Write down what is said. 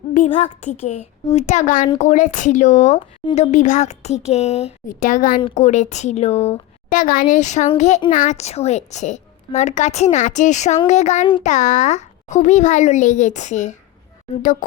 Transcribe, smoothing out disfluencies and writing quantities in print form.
বিভাগ থেকে দুইটা গান করেছিল, বিভাগ থেকে দুইটা গান করেছিল। একটা গানের সঙ্গে নাচ হয়েছে। আমার কাছে নাচের সঙ্গে গানটা খুবই ভালো লেগেছে। আমি তো।